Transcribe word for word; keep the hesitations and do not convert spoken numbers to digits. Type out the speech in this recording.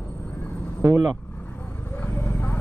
ओला।